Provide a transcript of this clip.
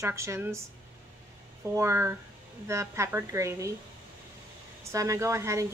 Instructions for the peppered gravy. So I'm going to go ahead and